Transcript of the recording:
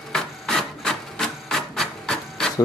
So